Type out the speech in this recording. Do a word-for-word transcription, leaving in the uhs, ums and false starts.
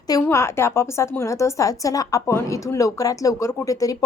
तेव्हा त्या आपापसात म्हणत असतात, चला आपण इथून लवकरात लवकर कुठेतरी.